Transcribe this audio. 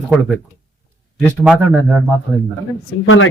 ಕೊಳ್ಬೇಕು. ಎಷ್ಟು ಮಾತಾಡಿ ನಾನು ಎರಡು ಮಾತು. ಸಿಂಪಲ್.